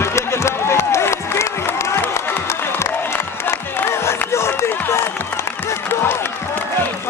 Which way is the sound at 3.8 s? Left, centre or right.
Left.